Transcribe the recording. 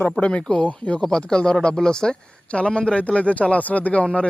అప్పుడే మీకు ఈ యొక్క పథకాల ద్వారా డబ్బులు వస్తాయి. చాలామంది రైతులు అయితే చాలా అశ్రద్ధగా ఉన్నారు.